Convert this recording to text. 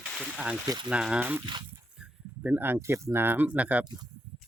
เป็นอ่างเก็บน้ำ เป็นอ่างเก็บน้ำนะครับ